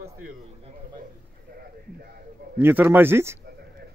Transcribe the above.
Не тормозить?